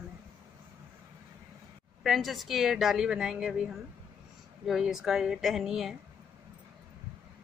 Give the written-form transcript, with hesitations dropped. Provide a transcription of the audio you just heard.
Friends, इसकी ये डाली बनाएंगे अभी हम, जो ये इसका ये टहनी है।